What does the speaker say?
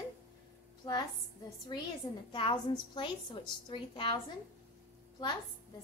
Plus the 3 is in the thousands place, so it's 3,000. Plus the